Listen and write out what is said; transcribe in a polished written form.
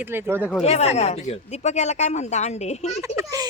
हे बघा दीपक, याला काय म्हणता? अंडे.